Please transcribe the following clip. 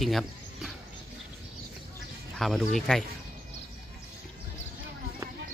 ริงครับ พามาดูใกล้ๆ